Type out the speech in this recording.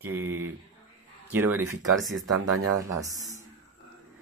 Que quiero verificar si están dañadas las.